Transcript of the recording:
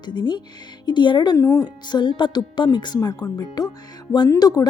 ಇದು ಎರಡನ್ನು ಸ್ವಲ್ಪ ತುಪ್ಪ ಮಿಕ್ಸ್ ಮಾಡ್ಕೊಂಡ್ಬಿಟ್ಟು ಒಂದು ಕೂಡ.